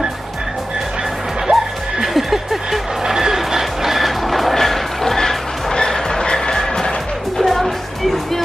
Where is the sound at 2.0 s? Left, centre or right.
Centre.